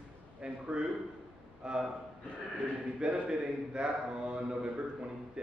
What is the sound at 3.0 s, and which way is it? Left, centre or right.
Speech, right.